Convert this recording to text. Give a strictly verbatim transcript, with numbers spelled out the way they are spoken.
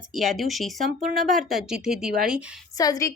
या दिवशी संपूर्ण भारतात जिथे दिवाळी साजरी.